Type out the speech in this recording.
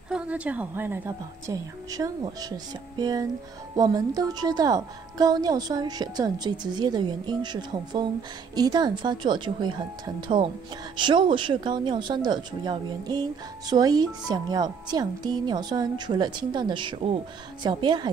Hello，大家好，欢迎来到保健养生，我是小编。我们都知道，高尿酸血症最直接的原因是痛风，一旦发作就会很疼痛。食物是高尿酸的主要原因，所以想要降低尿酸，除了清淡的食物，小编还。